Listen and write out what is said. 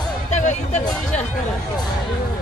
ইতা বিশ্বাস করে।